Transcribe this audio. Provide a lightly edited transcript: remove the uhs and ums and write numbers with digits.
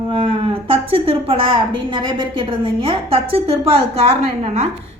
தச்சு திருப்பலை அப்படின்னு நிறைய பேர் கேட்டிருந்தீங்க. தச்சு திருப்பாத காரணம் என்னென்னா,